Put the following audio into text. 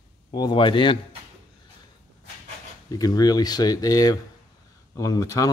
All the way down. You can really see it there along the tunnel.